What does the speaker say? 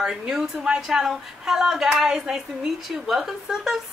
Are new to my channel, hello guys, nice to meet you. Welcome to the